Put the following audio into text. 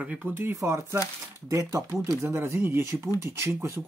Propri punti di forza, detto appunto di Zandalasini 10 punti, 5 su